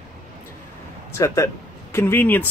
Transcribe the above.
It's got that convenient